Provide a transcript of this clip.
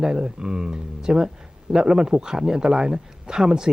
ได้เลย ใช่ไหมแล้วมันผูกขาดนี่อันตรายนะถ้ามันเสีย